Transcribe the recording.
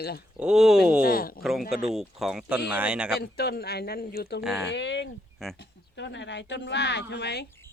โอ้โครงกระดูกของต้นไม้นะครับ เป็นต้นไอ้นั้นอยู่ตรงนี้เอง ฮะ ต้นอะไรต้นว่าใช่ไหม